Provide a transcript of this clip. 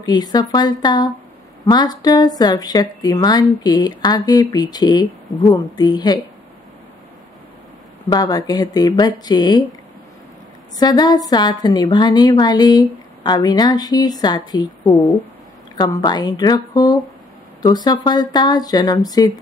की सफलता मास्टर सर्वशक्तिमान के आगे पीछे घूमती है। बाबा कहते, बच्चे सदा साथ निभाने वाले अविनाशी साथी को कंबाइंड रखो तो सफलता जन्मसिद्ध।